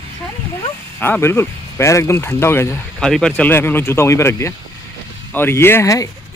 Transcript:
हाँ बिल्कुल, पैर एकदम ठंडा हो गया, खाली पैर चल रहे हैं अभी हम लोग, जूता वहीं पर रख दिया। और ये है।